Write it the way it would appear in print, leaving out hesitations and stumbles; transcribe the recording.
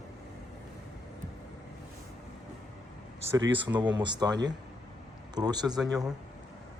Сервіс в новому стані. Просять за нього.